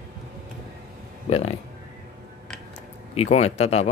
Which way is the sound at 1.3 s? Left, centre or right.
Left.